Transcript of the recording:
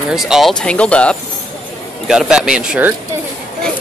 All tangled up. We got a Batman shirt.